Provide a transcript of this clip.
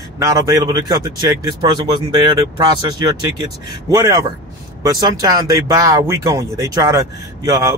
not available to cut the check. This person wasn't there to process your tickets, whatever. But sometimes they buy a week on you. They try to